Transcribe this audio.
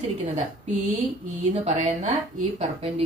ഇരിക്കുന്നത് PE എന്ന് പറയുന്ന ഈ പെർപെൻഡിക്കുലർ.